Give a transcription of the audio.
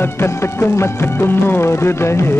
कसक मसक मोर रहे।